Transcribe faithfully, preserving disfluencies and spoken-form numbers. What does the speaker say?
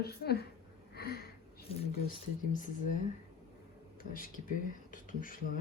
Şöyle göstereyim size. Taş gibi tutmuşlar.